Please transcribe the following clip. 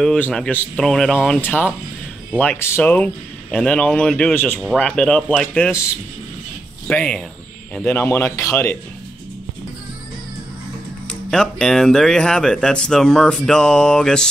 And I've just thrown it on top like so. And then all I'm gonna do is just wrap it up like this. Bam! And then I'm gonna cut it. Yep, and there you have it. That's the Murph Dog.